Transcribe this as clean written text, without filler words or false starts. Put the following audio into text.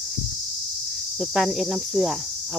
ไปปั่นเอ็ดน้ำเสื้อเอา